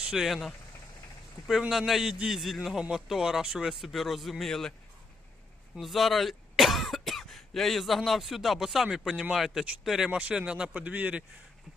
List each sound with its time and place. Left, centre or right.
0.0 s speech: centre
0.3 s speech: centre
1.7 s speech: centre
5.8 s speech: centre
10.1 s speech: centre